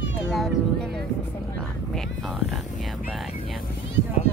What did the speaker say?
Tuh, rame orangnya banyak.